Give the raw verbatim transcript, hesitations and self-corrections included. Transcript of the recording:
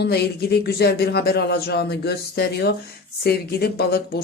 İlgili güzel bir haber alacağını gösteriyor sevgili balık.